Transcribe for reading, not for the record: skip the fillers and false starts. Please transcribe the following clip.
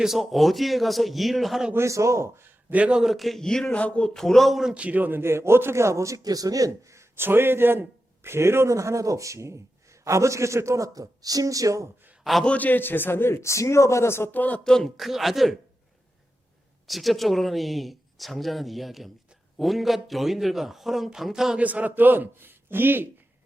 어디에 가서 일을 하라고 해서 내가 그렇게 일을 하고 돌아오는 길이었는데 어떻게 아버지께서는 저에 대한 배려는 하나도 없이 아버지 곁을 떠났던, 심지어 아버지의 재산을 증여받아서 떠났던 그 아들, 직접적으로는 이 장자는 이야기합니다. 온갖 여인들과 허랑방탕하게 살았던 이